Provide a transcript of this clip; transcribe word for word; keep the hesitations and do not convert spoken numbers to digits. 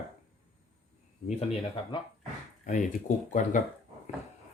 มีเท่านี้นะครับเนาะ อันนี้ที่คลุกก่อนครับ